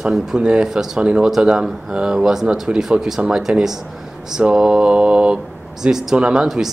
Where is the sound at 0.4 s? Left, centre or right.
Centre.